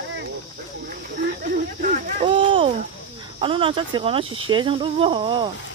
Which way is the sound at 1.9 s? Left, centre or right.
Right.